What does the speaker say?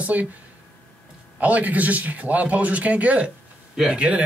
I like it because just a lot of posers can't get it. Yeah. You get it.